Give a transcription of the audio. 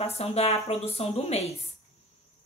Da produção do mês.